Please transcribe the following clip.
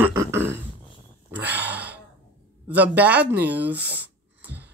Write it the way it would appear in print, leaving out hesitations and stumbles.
The bad news.